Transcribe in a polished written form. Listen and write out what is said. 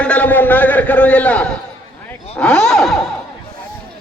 మండలము, నాగర్ కర్నూలు జిల్లా.